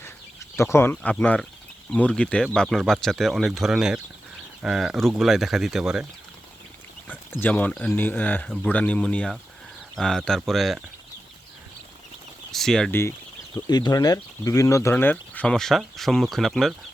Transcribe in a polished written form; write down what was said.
তখন আপনার মুরগিতে বা আপনার বাচ্চাতে অনেক ধরনের রোগবালাই দেখা দিতে পারে, যেমন ব্রুডার নিউমোনিয়া, তারপরে সিআরডি। তো এই ধরনের বিভিন্ন ধরনের সমস্যা সম্মুখীন আপনার।